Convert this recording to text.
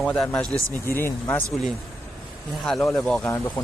در مجلس می‌گیرین مسئولین، این حلال واقعا به.